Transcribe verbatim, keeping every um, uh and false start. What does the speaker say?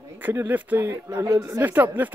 Can you lift the lift up lift?